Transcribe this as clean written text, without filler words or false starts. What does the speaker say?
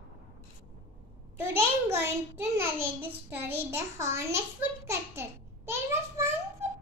Today I am going to narrate the story, The Honest Woodcutter. There was one